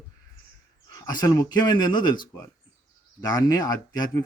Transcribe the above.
అసలు ముఖ్యమైనది ఏందో తెలుసుకోవాలి. దాన్నే ఆధ్యాత్మిక.